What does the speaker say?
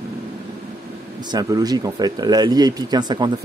C'est un peu logique en fait. L'EIP 1559.